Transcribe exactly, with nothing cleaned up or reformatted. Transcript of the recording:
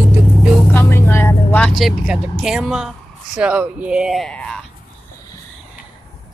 Do, do coming. I had to watch it because of camera. So yeah.